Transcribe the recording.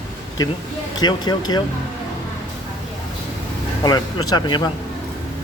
กินเคี้ยวเคี้ยวเคี้ยว อร่อยรสชาติเป็นไงบ้าง?